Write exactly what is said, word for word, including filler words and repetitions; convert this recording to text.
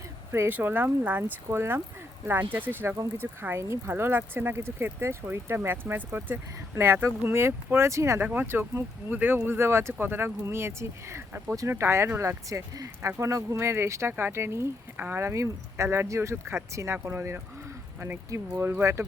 Fresh হলাম, lunch করলাম। Lunch আজকে সেরকম কিছু খাইনি, ভালো লাগছে না কিছু খেতে, শরীরটা ম্যাচ ম্যাচ করছে, মানে এত ঘুমিয়ে পড়েছি না, দেখো আমার চোখ মুখ দেখে বুঝতে পারছো কতটা ঘুমিয়েছি, আর প্রচণ্ড টায়ার্ডও লাগছে, এখনও ঘুমের রেশটা কাটেনি। আর আমি অ্যালার্জি ওষুধ খাচ্ছি না কোনোদিনও, মানে কি বলবো, একটা।